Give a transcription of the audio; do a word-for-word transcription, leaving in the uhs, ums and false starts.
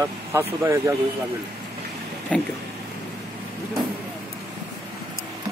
हा सुद्धा ह्याच्या अगोदर आलेला आहे. Thank you.